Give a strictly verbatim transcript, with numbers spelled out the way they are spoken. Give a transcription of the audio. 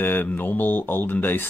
The normal olden days.